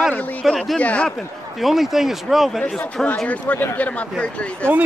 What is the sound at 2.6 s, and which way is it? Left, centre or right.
Speech, centre.